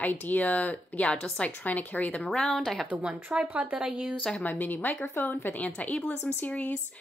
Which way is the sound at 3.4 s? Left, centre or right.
Right.